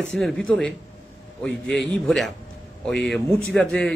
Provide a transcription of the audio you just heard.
বেসিনের ভিতরে ওই যে ভরিয়া ওই মুচিরা যে